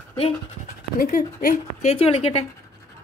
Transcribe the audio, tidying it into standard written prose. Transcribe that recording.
നിക്ക്, ചേച്ചി വിളിക്കട്ടെ.